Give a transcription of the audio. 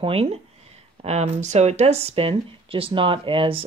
Coin. So it does spin, just not as